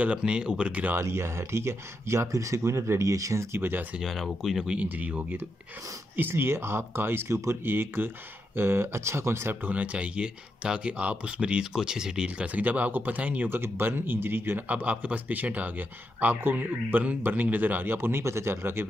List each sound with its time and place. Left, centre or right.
0.0 s speech: centre
0.9 s speech: right
4.0 s speech: centre
4.7 s speech: centre
14.8 s speech: centre